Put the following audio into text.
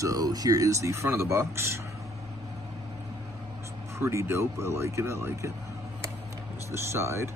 So here is the front of the box. It's pretty dope. I like it. I like it. Here's the side.